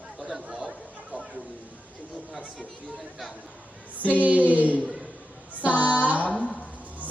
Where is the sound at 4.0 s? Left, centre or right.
Right.